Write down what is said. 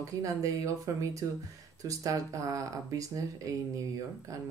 And they offered me to start a business in New York, and